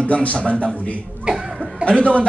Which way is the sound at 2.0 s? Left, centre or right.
Left.